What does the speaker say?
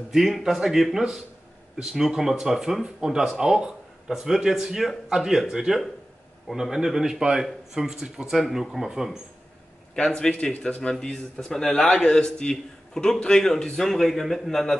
Das Ergebnis ist 0,25 und das auch. Das wird jetzt hier addiert, seht ihr? Und am Ende bin ich bei 50%, 0,5. Ganz wichtig, dass man in der Lage ist, die Produktregel und die Summenregel miteinander